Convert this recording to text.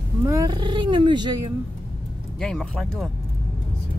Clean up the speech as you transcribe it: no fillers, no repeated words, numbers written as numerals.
Marinemuseum. Ja, je mag gelijk door.